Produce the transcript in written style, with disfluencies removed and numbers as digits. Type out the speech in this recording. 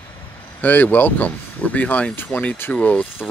Hey, welcome. We're behind 2203.